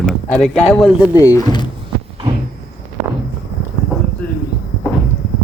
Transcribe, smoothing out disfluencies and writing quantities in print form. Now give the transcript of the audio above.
अरे काय बोलतो ते?